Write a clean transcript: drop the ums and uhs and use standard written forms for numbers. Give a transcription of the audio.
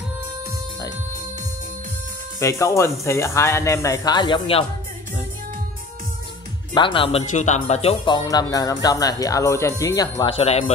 Đấy. Về cấu hình thì hai anh em này khá giống nhau. Đấy. Bác nào mình sưu tầm và chốt con 5500 này thì alo cho em Chiến nhé. Và sau đây em.